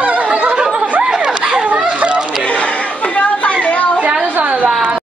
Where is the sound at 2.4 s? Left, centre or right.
Left.